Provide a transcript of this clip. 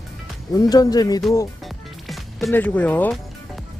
운전 재미도 끝내주고요.